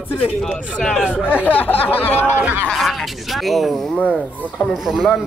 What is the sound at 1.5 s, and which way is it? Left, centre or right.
Speech, left.